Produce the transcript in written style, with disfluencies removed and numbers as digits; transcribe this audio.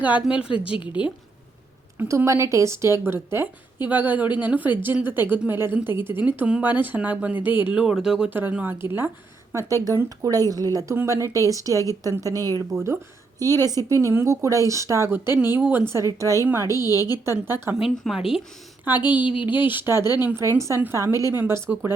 ಆದಮೇಲೆ ಫ್ರಿಜ್ಜಿಗಿಡಿ, ತುಂಬಾ ಟೇಸ್ಟಿಯಾಗಿ ಬರುತ್ತೆ. ಇವಾಗ ನೋಡಿ, ನಾನು ಫ್ರಿಜ್ಜಿಂದ ತೆಗೆದ ಮೇಲೆ ಅದನ್ನು ತೆಗಿತಿದ್ದೀನಿ. ತುಂಬಾ ಚೆನ್ನಾಗಿ ಬಂದಿದೆ, ಎಲ್ಲೂ ಒಡೆದೋಗೋ ಥರನೂ ಆಗಿಲ್ಲ ಮತ್ತು ಗಂಟು ಕೂಡ ಇರಲಿಲ್ಲ. ತುಂಬಾ ಟೇಸ್ಟಿಯಾಗಿತ್ತಂತಲೇ ಹೇಳ್ಬೋದು. ಈ ರೆಸಿಪಿ ನಿಮಗೂ ಕೂಡ ಇಷ್ಟ ಆಗುತ್ತೆ. ನೀವು ಒಂದ್ಸರಿ ಟ್ರೈ ಮಾಡಿ ಹೇಗಿತ್ತಂತ ಕಮೆಂಟ್ ಮಾಡಿ. ಹಾಗೆ ಈ ವಿಡಿಯೋ ಇಷ್ಟ ಆದರೆ ನಿಮ್ಮ friends and family ಮೆಂಬರ್ಸ್ಗೂ ಕೂಡ.